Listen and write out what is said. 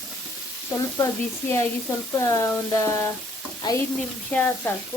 ಸ್ವಲ್ಪ ಬಿಸಿಯಾಗಿ ಸ್ವಲ್ಪ ಒಂದು 5 ನಿಮಿಷ ಸಾಕು.